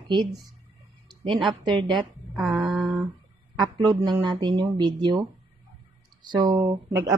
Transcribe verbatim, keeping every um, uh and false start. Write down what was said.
Kids. Then after that, uh, upload lang natin yung video. So, nag